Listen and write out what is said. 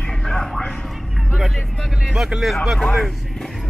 Bucket list, bucket list. Bucket list, bucket list.